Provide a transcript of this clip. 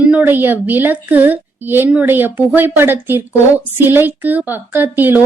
என்னுடைய விளக்கு என்னுடைய புகைப்படத்திற்கோ சிலைக்கு பக்கத்திலோ.